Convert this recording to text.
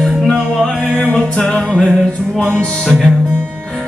Now I will tell it once again.